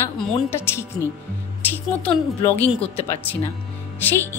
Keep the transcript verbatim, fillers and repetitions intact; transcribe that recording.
মনটা ঠিক নেই, ঠিক মতন ব্লগিং করতে পারছি না। সেই।